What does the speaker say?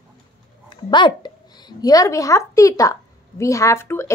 But here we have theta. We have to